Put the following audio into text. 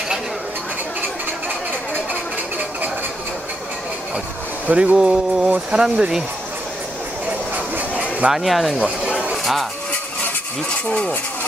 그리고 사람들이 많이 하는 것. 아, 니쿠.